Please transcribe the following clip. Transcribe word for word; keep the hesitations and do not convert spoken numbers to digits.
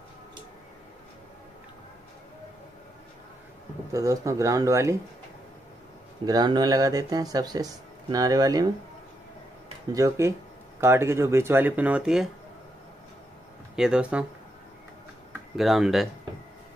तो दोस्तों ग्राउंड वाली ग्राउंड में लगा देते हैं सबसे किनारे वाली में, जो कि कार्ड की जो बीच वाली पिन होती है, ये दोस्तों ग्राउंड है।